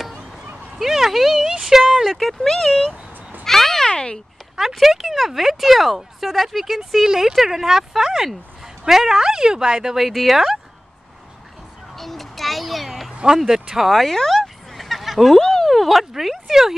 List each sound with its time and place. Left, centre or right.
0.7 s a sound: centre
2.1 s speech: centre
3.4 s cat: centre
3.9 s speech: left
4.7 s speech: centre
10.0 s speech: centre
12.0 s a sound: centre
13.7 s fowl: centre
15.3 s a sound: centre
15.7 s speech: centre